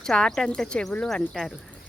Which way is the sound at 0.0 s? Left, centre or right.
Centre.